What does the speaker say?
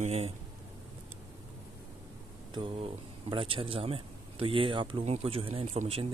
हैं। तो बड़ा अच्छा निज़ाम है। तो ये आप लोगों को जो है ना इन्फॉर्मेशन।